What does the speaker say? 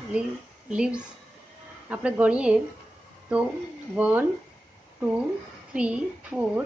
Leaves આપણે ગણીએ તો 1, 2, 3, 4.